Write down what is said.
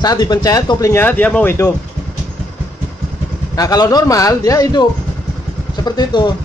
Saat dipencet koplingnya dia mau hidup. Nah, kalau normal dia hidup seperti itu.